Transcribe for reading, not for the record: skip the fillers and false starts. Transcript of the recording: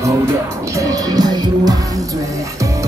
Hold up. 조심해도 안 돼.